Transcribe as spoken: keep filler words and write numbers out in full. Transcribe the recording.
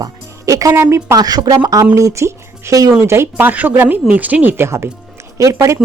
এখানে আমি পাঁচশো গ্রাম আম নিয়েছি, সেই অনুযায়ী পাঁচশো গ্রামই মিছরি নিতে হবে। এরপরে।